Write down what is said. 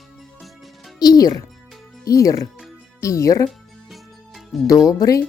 Ір, ір, ір. Добрий.